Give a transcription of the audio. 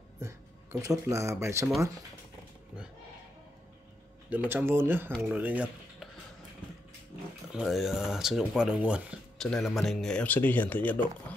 Công suất là 700W. Điện 100V nhé, hàng nội địa Nhật. Vậy, sử dụng qua đầu nguồn. Trên này là màn hình LCD hiển thị nhiệt độ.